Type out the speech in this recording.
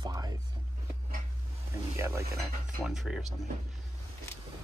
5, and you get like an one free or something.